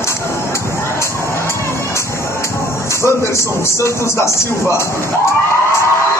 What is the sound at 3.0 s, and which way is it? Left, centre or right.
Speech, left.